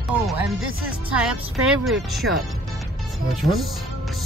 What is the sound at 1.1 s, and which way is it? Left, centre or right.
Speech, centre.